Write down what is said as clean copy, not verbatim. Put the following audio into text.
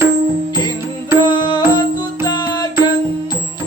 ಇಂದ್ರಸುತ.